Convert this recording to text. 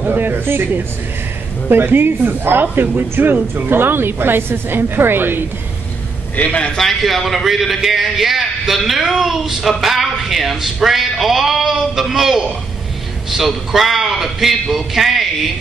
Of their sickness. But Jesus often withdrew to lonely places and prayed. Amen. Thank you. I want to read it again. Yet the news about him spread all the more. So the crowd of people came.